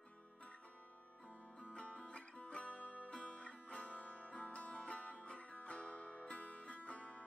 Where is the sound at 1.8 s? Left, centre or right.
Left.